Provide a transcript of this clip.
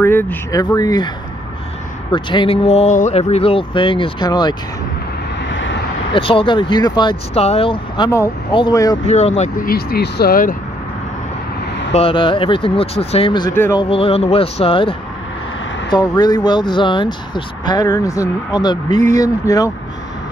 Bridge, every retaining wall, every little thing is kind of like, it's all got a unified style. I'm all the way up here on like the east side, but everything looks the same as it did all the way on the west side. It's all really well designed. There's patterns on the median, you know.